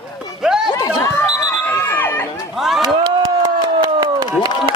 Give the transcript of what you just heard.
One.